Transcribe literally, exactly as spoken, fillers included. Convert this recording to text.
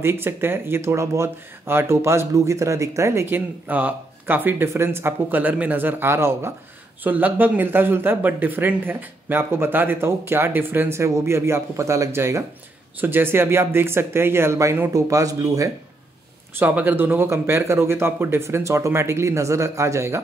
देख सकते हैं ये थोड़ा बहुत टोपाज ब्लू की तरह दिखता है, लेकिन काफ़ी डिफरेंस आपको कलर में नज़र आ रहा होगा। सो, लगभग मिलता जुलता है बट डिफरेंट है। मैं आपको बता देता हूँ क्या डिफरेंस है, वो भी अभी आपको पता लग जाएगा। सो, जैसे अभी आप देख सकते हैं ये albino topaz blue है। सो, आप अगर दोनों को कंपेयर करोगे तो आपको डिफरेंस ऑटोमेटिकली नज़र आ जाएगा।